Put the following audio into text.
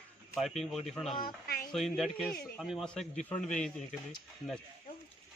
Piping work different आसली. So in that case आमी मातसो एक डिफरंट वे हें केली.